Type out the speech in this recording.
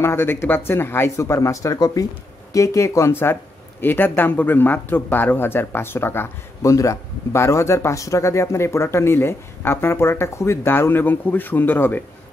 আমার হাতে দেখতে পাচ্ছেন high super master copy কে কে কনসার্ট, এটার দাম পড়বে মাত্র 12,500 টাকা। বন্ধুরা, 12,500 টাকা দিয়ে আপনার এই প্রোডাক্টটা নিলে আপনার প্রোডাক্টটা খুবই দারুণ এবং খুবই সুন্দর হবে।